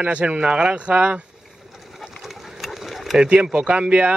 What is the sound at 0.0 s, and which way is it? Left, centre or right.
Speech, right.